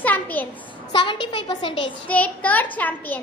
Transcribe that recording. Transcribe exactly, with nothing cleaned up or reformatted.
Champions, seventy five percentage. State third champion.